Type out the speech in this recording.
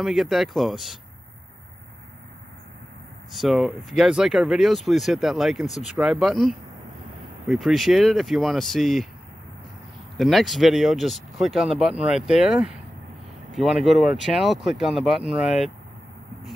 Let me get that close. So if you guys like our videos, please hit that like and subscribe button. We appreciate it. If you want to see the next video, just click on the button right there. If you want to go to our channel, click on the button right